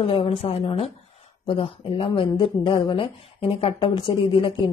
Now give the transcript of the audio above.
വേവണ സാധനമാണ്. അപ്പോൾ ഇതാ എല്ലാം വെന്തിട്ടുണ്ട്. അതുപോലെ ഇങ്ങനെ കട്ട പിടിച്ച രീതിയിലൊക്കെ.